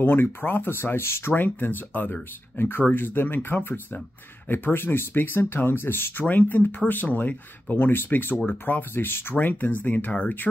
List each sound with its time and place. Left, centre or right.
0.0 s speech: left